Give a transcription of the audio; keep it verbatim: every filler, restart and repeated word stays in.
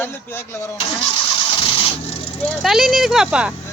தள்ளி நிற்கு பாப்பா.